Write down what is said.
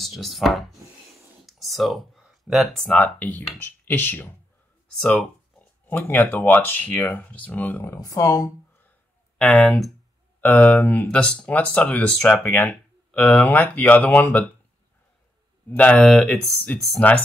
It's just fine. So that's not a huge issue. So looking at the watch here, just remove the little foam, and let's start with the strap again. Like the other one, but it's nice.